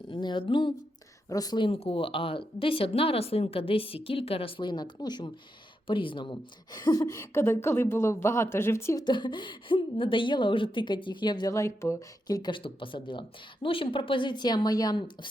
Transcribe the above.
Не одну рослинку, а десь одна рослинка, десь кілька рослинок. Ну, в общем, по-різному. Коли було багато живців, то надоело вже тикати їх, я взяла їх по кілька штук посадила. Ну, в общем, пропозиція моя.